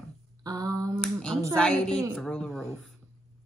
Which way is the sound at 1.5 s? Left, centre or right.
Centre.